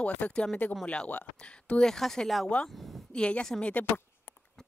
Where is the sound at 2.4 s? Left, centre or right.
Left.